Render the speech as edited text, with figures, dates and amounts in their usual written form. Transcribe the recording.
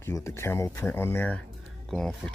With the camo print on there, going for